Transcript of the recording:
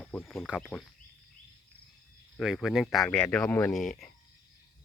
พุ่นพุ่นครับพุ่น เอ้ยเพิ่นยังตากแดดอยู่ครับมื้อนี้